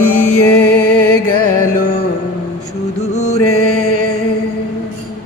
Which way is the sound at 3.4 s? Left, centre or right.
Left.